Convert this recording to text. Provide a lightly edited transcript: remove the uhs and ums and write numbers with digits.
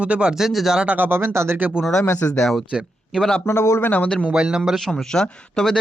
হতে পারছেন যে যারা টাকা পাবেন তাদেরকে পুনরায় মেসেজ দেওয়া হচ্ছে। এবার আপনারা বলবেন আমাদের মোবাইল নাম্বারের সমস্যা, তবে।